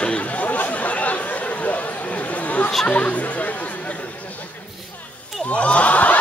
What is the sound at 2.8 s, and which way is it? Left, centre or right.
Chatter, left.